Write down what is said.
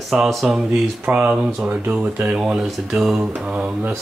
Solve some of these problems or do what they want us to do. Let's